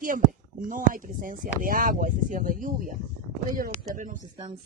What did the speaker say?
Septiembre. No hay presencia de agua, es decir, de lluvia. Por ello los terrenos están